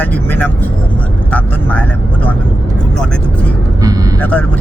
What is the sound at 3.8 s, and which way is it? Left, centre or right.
Vehicle, centre.